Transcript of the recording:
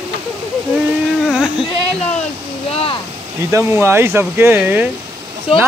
ले लो पूरा। ई तो मुआई सबके।